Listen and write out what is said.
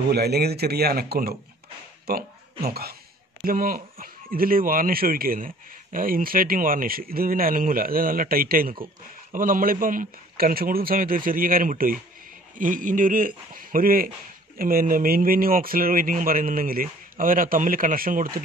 അല്ലെങ്കിൽ ഇത് ചെറിയ അനക്കമുണ്ടാവും. അപ്പം നോക്കാം, ഇതിൽ വാർണിഷ് ഒഴിക്കുന്നത് ഇൻസുലേറ്റിംഗ് വാർണിഷ്, ഇത് പിന്നെ അനങ്ങൂല, ഇത് നല്ല ടൈറ്റായി നിൽക്കും. അപ്പോൾ നമ്മളിപ്പം കണക്ഷൻ കൊടുക്കുന്ന സമയത്ത് ഒരു ചെറിയ കാര്യം വിട്ടുപോയി. ഇതിന്റെ ഒരു പിന്നെ main winding auxiliary വൈൻഡിങ്ങും പറയുന്നുണ്ടെങ്കിൽ അവർ തമ്മിൽ കണക്ഷൻ കൊടുത്തിട്ട്.